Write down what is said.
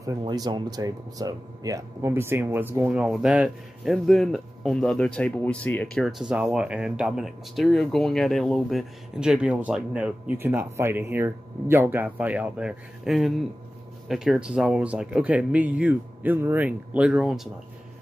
Finlay's on the table. So, yeah, we're going to be seeing what's going on with that. And then on the other table, we see Akira Tozawa and Dominik Mysterio going at it a little bit. And JBL was like, no, you cannot fight in here. Y'all got to fight out there. And Akira Tozawa was like, okay, me, you, in the ring later on tonight.